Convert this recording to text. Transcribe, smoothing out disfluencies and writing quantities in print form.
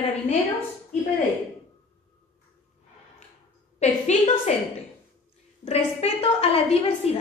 Carabineros y PDI. Perfil docente. Respeto a la diversidad.